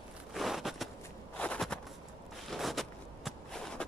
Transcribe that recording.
(no speech)